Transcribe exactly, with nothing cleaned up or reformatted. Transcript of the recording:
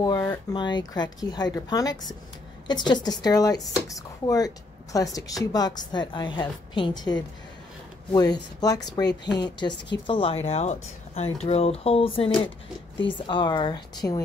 For my Kratky Hydroponics, it's just a Sterilite six quart plastic shoebox that I have painted with black spray paint just to keep the light out. I drilled holes in it. These are two